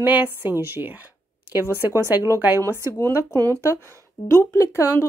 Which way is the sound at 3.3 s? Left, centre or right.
Left.